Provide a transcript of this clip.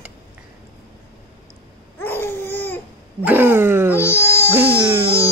Grrr, grrr.